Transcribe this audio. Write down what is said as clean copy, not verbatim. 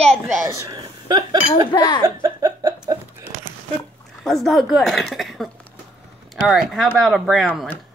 Dead fish. That's bad. That's not good. All right, how about a brown one?